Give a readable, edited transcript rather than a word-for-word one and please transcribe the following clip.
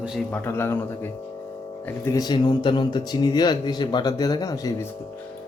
সেই বাটার লাগানো থাকে, একদিকে সেই নোনতা নোনতা চিনি দিয়ে, একদিকে সেই বাটার দেওয়া থাকে না, সেই বিস্কুট।